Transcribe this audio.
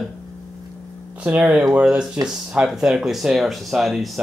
Scenario where let's just hypothetically say our society